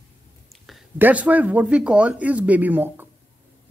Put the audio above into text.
That's why what we call is baby mock.